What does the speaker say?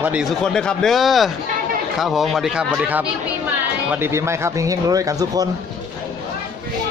วัสดีทุกคนด้วยครับเด้อ ครับผมสวัสดีครับสวัสดีครับ สวัสดีปีใหม่ครับเฮงๆรวยๆกันทุกคน